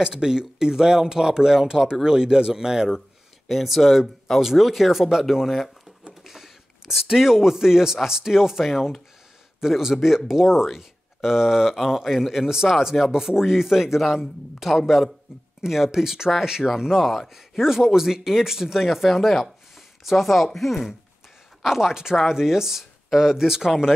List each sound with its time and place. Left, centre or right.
0.0 s speech: centre
3.4 s speech: centre
21.6 s speech: centre